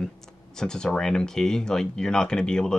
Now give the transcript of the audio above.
Since it's a random key, like you're not going to be able to